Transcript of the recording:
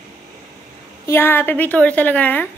यहाँ पे भी थोड़ा सा लगाया है।